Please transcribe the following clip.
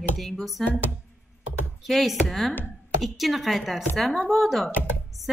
Teng bo'lsin. Case'im 2 ni qaytarsa mabodo.